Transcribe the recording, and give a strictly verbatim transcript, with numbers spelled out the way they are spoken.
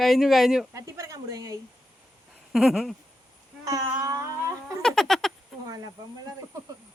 കഴിഞ്ഞു കഴിഞ്ഞു. തട്ടിപ്പറക്കാൻ മുടങ്ങായി.